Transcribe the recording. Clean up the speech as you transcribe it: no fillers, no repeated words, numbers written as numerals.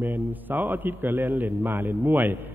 แม่น เสาร์อาทิตย์ก็แล่นเล่นม้าเล่นมวย